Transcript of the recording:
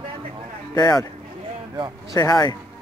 Dad, Yeah. Say hi.